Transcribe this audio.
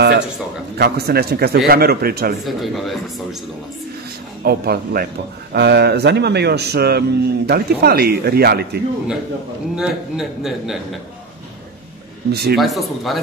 Sećaš toga? Kako se ne sećam kad ste u kameru pričali? Sve to ima veze sa ovim što dolazi. O, pa lepo. Zanima me još, da li ti fali reality? Ne. Ne, ne, ne, ne, ne. Mislim. 28.12.